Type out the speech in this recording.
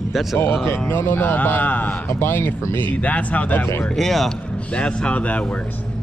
That's Oh, okay. No, no, no. I'm buying it for me. See, that's how that works. Yeah. That's how that works.